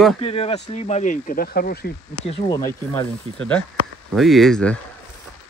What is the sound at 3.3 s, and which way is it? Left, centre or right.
Speech, right.